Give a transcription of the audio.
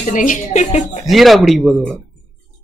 ஜீரா குடிக்க போகுது.